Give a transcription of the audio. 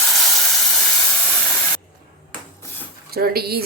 చూడండి, ఈ.